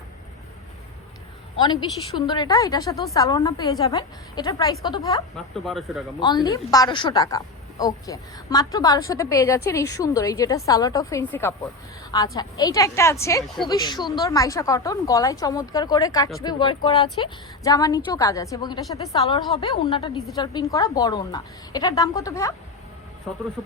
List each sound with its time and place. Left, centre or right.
1.6 s a woman's voice: centre
5.5 s speech: centre
6.1 s a woman's voice: centre